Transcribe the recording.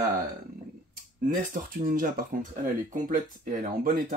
La NES Tortue Ninja par contre, elle est complète et elle est en bon état.